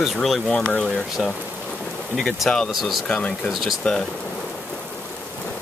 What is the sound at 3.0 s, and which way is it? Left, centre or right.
Speech, left.